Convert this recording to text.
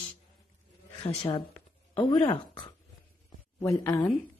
خشب، أوراق. والآن.